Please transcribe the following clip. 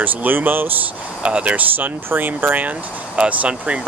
There's Lumos, there's Sunpreme brand. Sunpreme